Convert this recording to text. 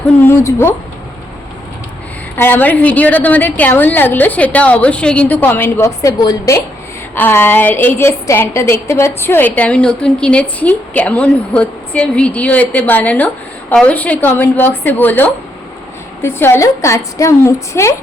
এখন মুছবো। আর আমার ভিডিওটা তোমাদের কেমন লাগলো সেটা অবশ্যই কিন্তু কমেন্ট বক্সে বলবে। আর এই যে স্ট্যান্ডটা দেখতে পাচ্ছ, এটা আমি নতুন কিনেছি। কেমন হচ্ছে ভিডিও এতে বানানো অবশ্যই কমেন্ট বক্সে বলো। তো চলো কাঁচটা মুছে।